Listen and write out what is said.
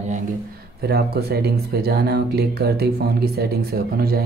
जाएंगे। फिर आपको सेटिंग्स पे जाना है और क्लिक करते ही फ़ोन की सेटिंग्स ओपन हो जाएंगे।